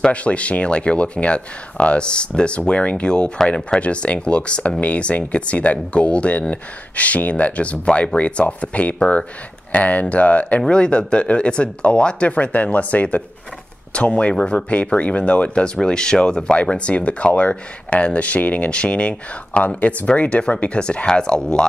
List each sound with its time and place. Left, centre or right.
0.1 s speech: left